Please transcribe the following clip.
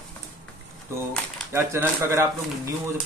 तो यार चैनल पर अगर आप लोग न्यू हो तो।